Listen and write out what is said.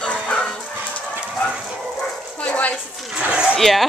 Probably why it sits in the back. Yeah.